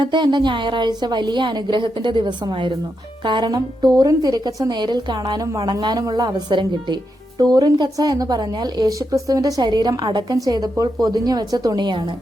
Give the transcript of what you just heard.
ഇന്നത്തെ എന്റെ ഞായറാഴ്ച വലിയ അനുഗ്രഹത്തിന്റെ ദിവസമായിരുന്നു. കാരണം ടൂറിൻ തിരുക്കച്ച നേരിൽ കാണാനും വണങ്ങാനുമുള്ള അവസരം കിട്ടി. ടൂറിൻ കച്ച എന്ന് പറഞ്ഞാൽ യേശുക്രിസ്തുവിന്റെ ശരീരം അടക്കം ചെയ്തപ്പോൾ പൊതിഞ്ഞു വെച്ച തുണിയാണ്.